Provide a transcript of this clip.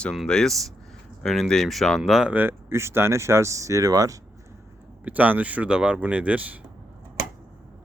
İstasyonundayız. Önündeyim şu anda ve 3 tane şarj yeri var. Bir tane de şurada var. Bu nedir?